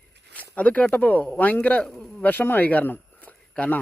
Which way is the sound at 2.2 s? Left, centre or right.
Left.